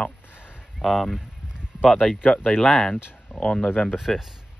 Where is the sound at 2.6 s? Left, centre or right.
Left.